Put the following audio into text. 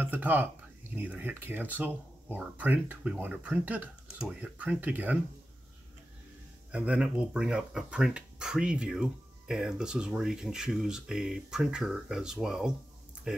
At the top, you can either hit cancel or print. We want to print it, so we hit print again. And then it will bring up a print preview, and this is where you can choose a printer as well.